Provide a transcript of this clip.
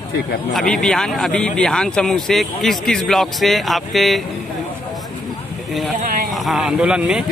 ठीक है। अभी बिहान समूह से किस किस ब्लॉक से आपके आंदोलन में?